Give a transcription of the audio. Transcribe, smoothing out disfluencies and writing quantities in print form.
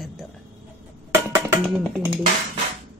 బియ్యం పిండి.